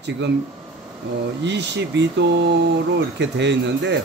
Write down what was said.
지금 22도로 이렇게 되어 있는데.